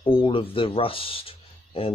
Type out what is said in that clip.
All of the rust and